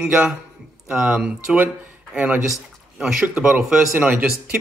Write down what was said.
to it, and I shook the bottle first, and I just